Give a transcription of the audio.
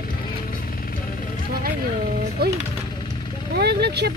So, ayun. Uy! Nalaglag siya.